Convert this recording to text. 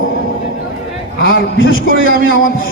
আর বিশেষ করে আমি আমার।